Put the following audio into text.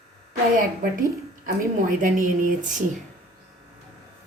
প্রায় এক বাটি আমি ময়দা নিয়ে নিয়েছি।